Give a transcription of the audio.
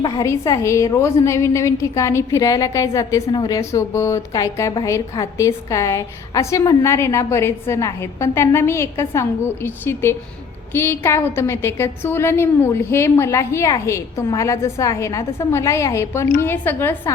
भारीच आहे, रोज नवीन नवीन ठिकाणी फिरायला काय जातेस नवऱ्यासोबत, काय काय बाहेर खातेस काय, असे म्हणणारे ना बरेच जण आहेत. पण त्यांना मी एकच सांगू इच्छिते की काय होतं माहिती आहे का, चूल आणि मूल हे मलाही आहे, तुम्हाला जसं आहे ना तसं मलाही आहे. पण मी हे सगळं.